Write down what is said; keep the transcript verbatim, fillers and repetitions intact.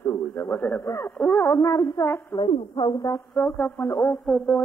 Too. Is that what happened? Well, not exactly. The Polka Dots broke up when all four boys.